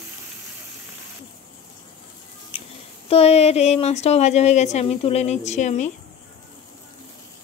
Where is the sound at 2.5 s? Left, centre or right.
Left.